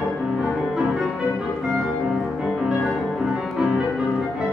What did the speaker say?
(no speech)